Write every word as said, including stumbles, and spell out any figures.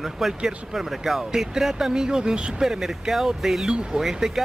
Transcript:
No es cualquier supermercado. Se trata, amigos, de un supermercado de lujo. En este caso,